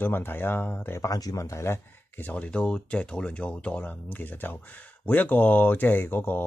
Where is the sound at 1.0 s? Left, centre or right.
Left.